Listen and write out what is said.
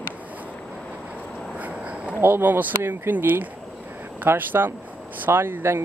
Olmaması mümkün değil. Karşıdan sahilden.